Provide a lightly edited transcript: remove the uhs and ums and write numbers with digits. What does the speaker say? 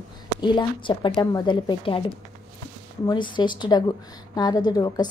ఇలా చెప్పటం మొదలుపెట్టాడు. మునిశ్రేష్ఠుడగు నారదుడు.